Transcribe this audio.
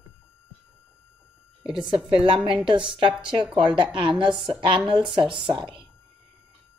It is a filamentous structure called the anal cerci.